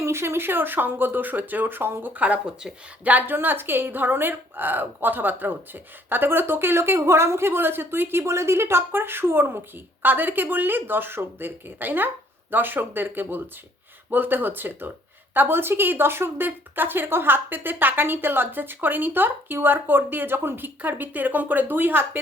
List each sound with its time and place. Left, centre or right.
0.0 s a woman's voice: right
20.8 s speech: right